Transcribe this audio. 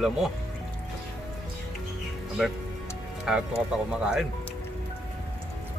Alam mo. Sabi, harap ko pa kumakain.